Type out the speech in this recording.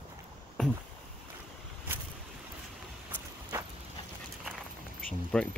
Some brick